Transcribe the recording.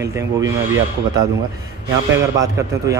मिलते हैं वो भी मैं अभी आपको बता दूंगा। यहाँ पे अगर बात करते हैं तो यहाँ।